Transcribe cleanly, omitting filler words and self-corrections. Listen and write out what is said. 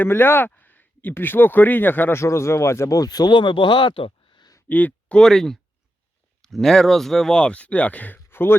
Земля, і пішло коріння хорошо розвиватися, бо соломи багато, і корінь не розвивався. Як? В холодній.